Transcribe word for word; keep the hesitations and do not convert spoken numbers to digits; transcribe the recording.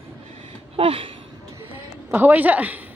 Ah. Pahuway sa.